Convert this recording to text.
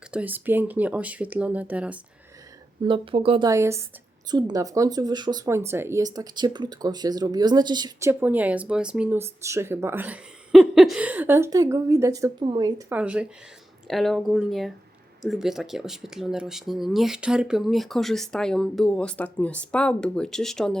To jest pięknie oświetlone teraz. No pogoda jest cudna, w końcu wyszło słońce i jest tak cieplutko się zrobiło. Znaczy się ciepło nie jest, bo jest -3 chyba, ale tego widać to po mojej twarzy. Ale ogólnie lubię takie oświetlone rośliny. Niech czerpią, niech korzystają. Było ostatnio spa, były czyszczone.